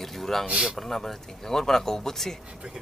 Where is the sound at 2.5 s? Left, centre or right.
Right.